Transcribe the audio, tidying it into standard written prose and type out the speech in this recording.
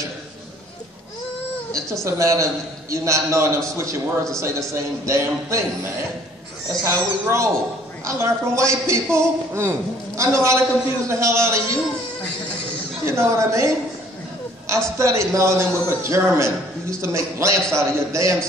It's just a matter of you not knowing them switching words and say the same damn thing, man. That's how we roll. I learned from white people. I know how to confuse the hell out of you. You know what I mean? I studied melanin with a German who used to make lamps out of your damn